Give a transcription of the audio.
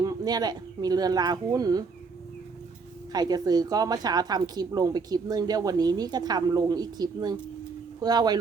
เนี่ยแหละ มีเรือนลาหุ้น ใครจะซื้อก็เมื่อเช้าทำคลิปลงไปคลิปนึงเดี๋ยววันนี้นี่ก็ทำลงอีกคลิปนึง เพื่อเอาไว้